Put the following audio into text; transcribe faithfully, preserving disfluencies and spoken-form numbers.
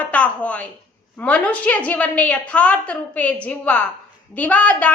થતા હોય. મનુષ્ય જીવનને યથાર્થ રૂપે જીવવા દીવાદાંડી.